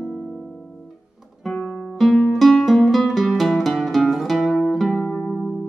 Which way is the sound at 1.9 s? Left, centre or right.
Centre.